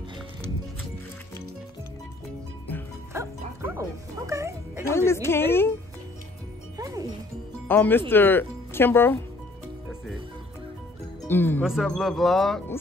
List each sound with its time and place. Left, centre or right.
3.1 s music: centre
4.9 s speech: centre
6.8 s music: centre
7.6 s speech: centre
11.2 s speech: centre
11.6 s speech: centre